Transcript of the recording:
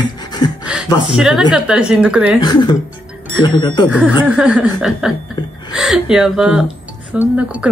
バスの中で。知らなかったらしんどくね？知らなかったらどうなる？やば。そんな濃く。